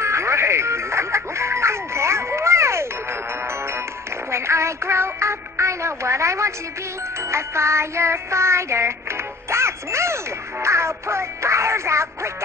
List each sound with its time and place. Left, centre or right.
0.0 s music: right